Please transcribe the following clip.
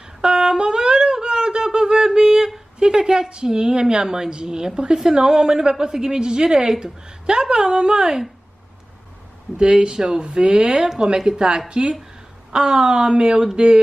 Ah, mamãe, eu não quero estar com verminha. Fica quietinha, minha Amandinha, porque senão a mamãe não vai conseguir medir direito. Tá bom, mamãe. Deixa eu ver como é que tá aqui. Ah, meu Deus.